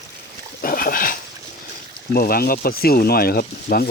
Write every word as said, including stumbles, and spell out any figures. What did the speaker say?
บ่หวังเอาปลาซิวหน่อยครับหวัง